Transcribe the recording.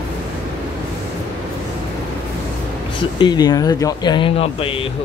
是一连是将杨彦刚背后。